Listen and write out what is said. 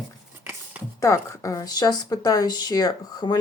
Так, зараз спитаю ще.